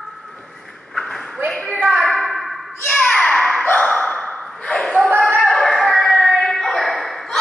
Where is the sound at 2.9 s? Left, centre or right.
Left.